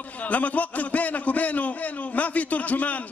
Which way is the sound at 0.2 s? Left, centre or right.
Left.